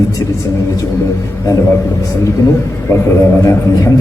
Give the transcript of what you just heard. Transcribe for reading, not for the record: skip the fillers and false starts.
ഉച്ചരിച്ച് അനുഗ്രഹിച്ചുകൊണ്ട് ഞാൻ എന്റെ വാക്കുകൾ പ്രസംഗിക്കുന്നു. വാക്കുകൾ.